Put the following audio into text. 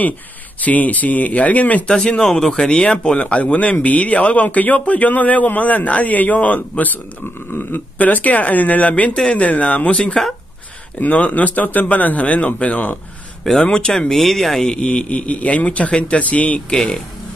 Si alguien me está haciendo brujería por alguna envidia o algo, aunque yo, pues yo no le hago mal a nadie, yo, pues, pero es que en el ambiente de la música, no está usted para saberlo, pero hay mucha envidia y hay mucha gente así que.